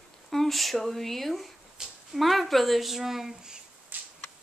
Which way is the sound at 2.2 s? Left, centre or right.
Centre.